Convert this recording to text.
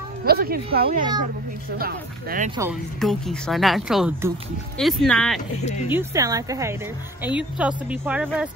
That's what keeps quiet. We had incredible pizza. That intro is dookie, son. That intro is dookie. It's not. You sound like a hater. And you supposed to be part of us.